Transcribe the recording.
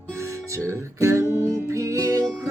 เจอกันเพียงค